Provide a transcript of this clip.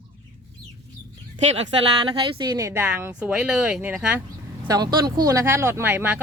เทพอักษรานะคะ FC เนี่ยด่างสวยเลยนี่นะคะสองต้นคู่นะคะหลอดใหม่มาก็